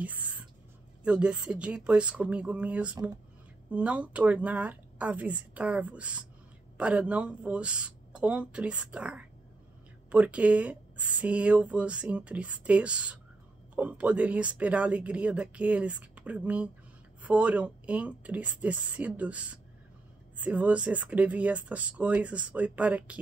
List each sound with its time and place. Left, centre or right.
0.0 s whispering: centre
1.0 s speech: centre